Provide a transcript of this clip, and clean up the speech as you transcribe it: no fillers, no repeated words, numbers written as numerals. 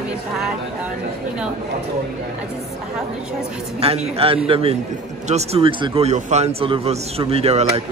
Me back, and I have no choice but to be here. And I mean, just 2 weeks ago, your fans all over social media were like,